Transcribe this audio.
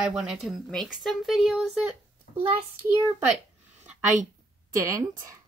I wanted to make some videos last year, but I didn't.